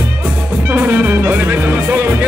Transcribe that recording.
No le meta más soga.